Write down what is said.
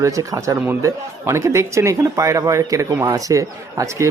রয়েছে খাঁচার মধ্যে। অনেকে দেখছেন এখানে পায়রা পায়রা কিরকম আছে। আজকে।